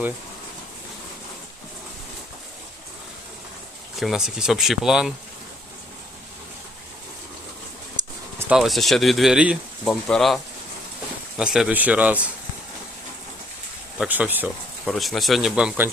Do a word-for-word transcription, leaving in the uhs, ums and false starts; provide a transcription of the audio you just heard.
Такий у нас якийсь общий план. Осталося ще дві двері, бампера на следующий раз. Так що все. Короче, на сьогодні будемо кончати.